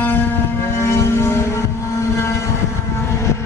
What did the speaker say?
(no speech)